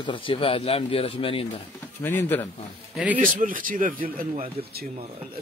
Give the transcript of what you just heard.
ارتفاع هذا العام دايرة 80 درهم. 80 درهم. يعني بالنسبة للاختلاف ديال الأنواع ديال الثمار.